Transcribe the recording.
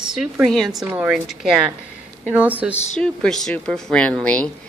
Super handsome orange cat, and also super, super friendly.